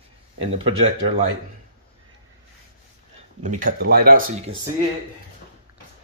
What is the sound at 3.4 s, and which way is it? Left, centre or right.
Speech, right.